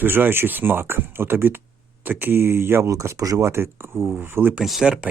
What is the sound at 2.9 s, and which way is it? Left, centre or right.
Speech, right.